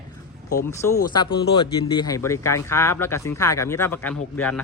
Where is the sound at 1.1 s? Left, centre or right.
Centre.